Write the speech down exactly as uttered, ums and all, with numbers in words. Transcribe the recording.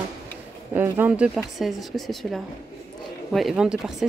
Euh, vingt-deux par seize, est-ce que c'est ceux-là? Ouais, vingt-deux par seize.